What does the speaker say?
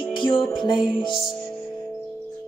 Your place.